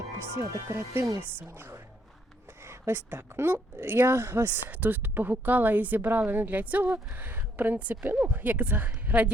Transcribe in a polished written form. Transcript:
Посіяла декоративний сонях. Ось так. Ну, я вас тут погукала і зібрала не для цього. В принципі, ну, як за раді.